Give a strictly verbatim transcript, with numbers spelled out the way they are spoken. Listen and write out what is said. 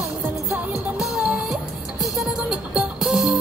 상상은 자유다. No way. 진짜라고 믿고.